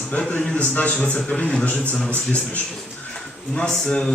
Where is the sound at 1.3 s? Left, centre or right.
Centre.